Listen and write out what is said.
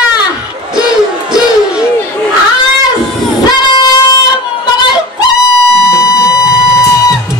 Assalamualaikum.